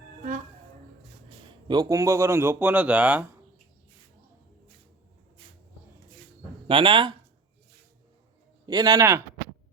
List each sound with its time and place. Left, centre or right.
1.6 s speech: centre
6.7 s speech: right
8.6 s speech: centre